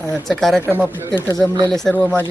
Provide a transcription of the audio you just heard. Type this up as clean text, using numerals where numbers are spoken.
च्या कार्यक्रमाप्रित्यर्थ जमलेले सर्व माझे.